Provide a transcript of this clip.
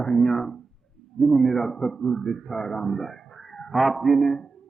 جنی میرا ستگر ڈٹھا رام داس۔ آپ جی نے۔